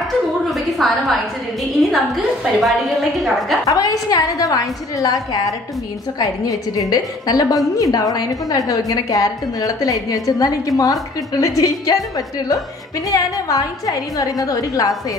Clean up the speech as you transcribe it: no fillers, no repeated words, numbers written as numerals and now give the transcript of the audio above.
100 രൂപയ്ക്ക് സാധനം വാങ്ങിച്ചിട്ടുണ്ട്. ഇനി നമുക്ക് പരിപാടികളിലേക്ക് കടക്കാം. അപ്പൊ ഏകദേശം ഞാനിത് വാങ്ങിച്ചിട്ടുള്ള ക്യാരറ്റും ബീൻസും ഒക്കെ അരിഞ്ഞു വെച്ചിട്ടുണ്ട്. നല്ല ഭംഗി ഉണ്ടാവണം, അതിനെ കൊണ്ടാട്ടോ ഇങ്ങനെ ക്യാരറ്റ് നീളത്തിൽ അരിഞ്ഞു വെച്ചെന്നാലും എനിക്ക് മാർക്ക് കിട്ടുള്ളൂ, ജയിക്കാനും പറ്റുള്ളൂ. പിന്നെ ഞാൻ വാങ്ങിച്ച അരി എന്ന് പറയുന്നത് ഒരു ഗ്ലാസ്.